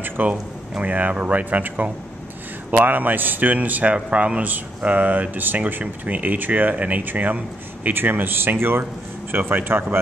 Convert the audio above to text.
Ventricle, and we have a right ventricle. A lot of my students have problems distinguishing between atria and atrium. Atrium is singular, so if I talk about